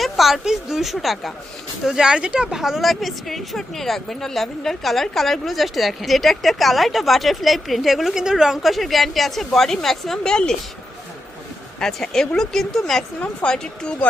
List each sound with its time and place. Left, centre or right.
0.0 s speech: centre
1.8 s speech: centre
11.8 s speech: centre
13.1 s speech: centre